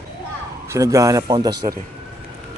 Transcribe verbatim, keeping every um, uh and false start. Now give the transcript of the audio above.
Kasi naghahanap ako ng duster eh.